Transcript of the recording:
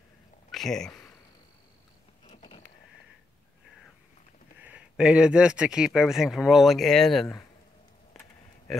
Okay. They did this to keep everything from rolling in, and it